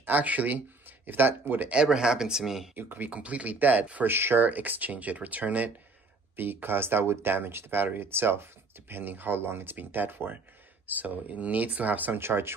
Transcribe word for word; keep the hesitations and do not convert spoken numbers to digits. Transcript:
Actually, if that would ever happen to me, it could be completely dead. For sure, exchange it, return it, because that would damage the battery itself, depending how long it's been dead for. So it needs to have some charge.